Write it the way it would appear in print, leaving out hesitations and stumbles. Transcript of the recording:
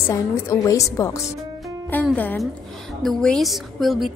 Sent with a waste box. And then the waste will be